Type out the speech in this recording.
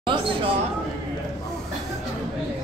Shop.